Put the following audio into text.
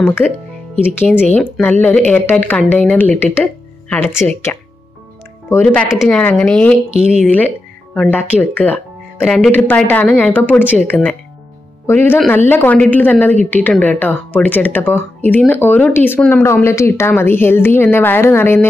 നമുക്ക് ഇരിക്കുകയും ചെയ്യും. നല്ലൊരു എയർ ടൈറ്റ് കണ്ടെയ്നറിലിട്ടിട്ട് അടച്ച് വെക്കാം. ഒരു പാക്കറ്റ് ഞാൻ അങ്ങനെ ഈ രീതിയിൽ ഉണ്ടാക്കി വെക്കുക. ഇപ്പോൾ 2 ട്രിപ്പായിട്ടാണ് ഞാനിപ്പോൾ പൊടിച്ച് വെക്കുന്നത്. ഒരുവിധം നല്ല ക്വാണ്ടിറ്റിയിൽ തന്നെ അത് കിട്ടിയിട്ടുണ്ട് കേട്ടോ പൊടിച്ചെടുത്തപ്പോൾ. ഇതിൽ നിന്ന് ഓരോ ടീസ്പൂൺ നമ്മുടെ ഓംലെറ്റ് ഇട്ടാൽ മതി. ഹെൽത്തിയും എന്നാൽ വയറ് നിറയുന്ന.